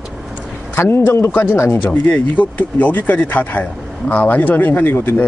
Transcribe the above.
단 정도까지는 아니죠. 이게 이것도 여기까지 다 닿아요. 아, 완전히 우레탄이거든요.